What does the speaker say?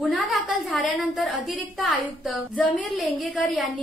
गुन्हा दाखल झाल्यानंतर अतिरिक्त आयुक्त जमीर लेंगेकर यांनी